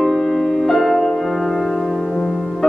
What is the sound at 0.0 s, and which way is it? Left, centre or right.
Music, centre.